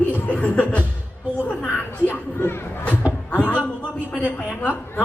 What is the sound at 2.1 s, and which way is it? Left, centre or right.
Speech, left.